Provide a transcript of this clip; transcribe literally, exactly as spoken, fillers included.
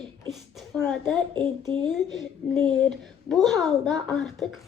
İstifadə edilir. Bu halda artıq.